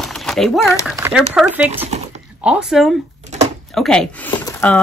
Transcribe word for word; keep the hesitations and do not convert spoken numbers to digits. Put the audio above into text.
They work. They're perfect. Awesome. Okay. Um,